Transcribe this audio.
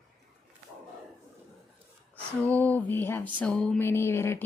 So we have so many variety.